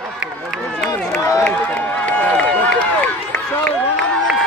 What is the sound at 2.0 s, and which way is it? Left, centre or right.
Run, left.